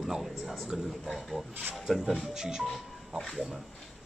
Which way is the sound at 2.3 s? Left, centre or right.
Centre.